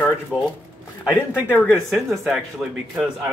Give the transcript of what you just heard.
Rechargeable. I didn't think they were going to send this actually because I